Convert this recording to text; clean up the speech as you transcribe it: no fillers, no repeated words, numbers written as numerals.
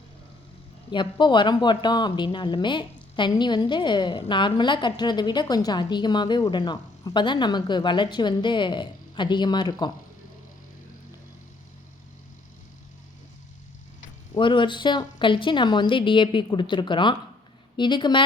எப்போ உரம் போட்டோம் அப்படின்னாலுமே தண்ணி வந்து நார்மலாக கட்டுறதை விட கொஞ்சம் அதிகமாகவே விடணும். அப்போ தான் நமக்கு வளர்ச்சி வந்து அதிகமாக இருக்கும். ஒரு வருஷம் கழித்து நம்ம வந்து டிஏபி கொடுத்துருக்குறோம். இதுக்கு மேலே.